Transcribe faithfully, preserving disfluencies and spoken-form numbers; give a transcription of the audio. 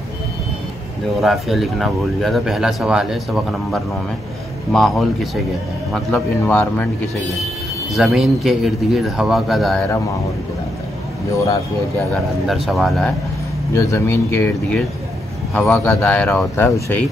जोग्राफिया लिखना भूल गया था। पहला सवाल है सबक नंबर नौ में, माहौल किसे कहते हैं, मतलब इन्वायरमेंट किसे कहते हैं। ज़मीन के इर्द गिर्द हवा का दायरा माहौल कहलाता है। जोग्राफिया के अगर अंदर सवाल आए, जो ज़मीन के इर्द गिर्द हवा का दायरा होता है उसे ही।